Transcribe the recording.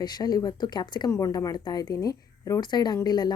Special ಇವತ್ತು capsicum bonda ಮಾಡ್ತಾ ಇದ್ದೀನಿ. Road side ಅಂಗಡಿಲೆಲ್ಲ.